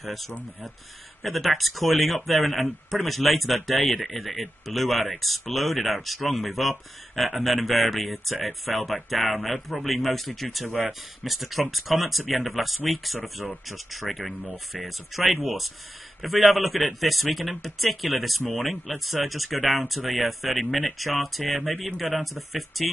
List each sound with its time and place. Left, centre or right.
0.0 s speech: centre
14.3 s speech: right
14.9 s speech: centre